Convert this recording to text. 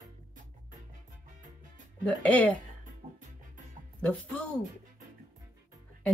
The air, the food. And